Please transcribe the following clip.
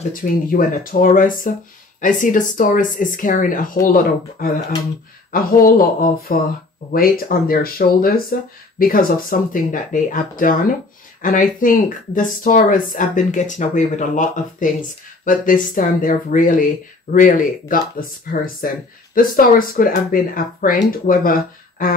Between you and a Taurus. I see the Taurus is carrying a whole lot of weight on their shoulders because of something that they have done. And I think the Taurus have been getting away with a lot of things, but this time they've really, really got this person. The Taurus could have been a friend, whether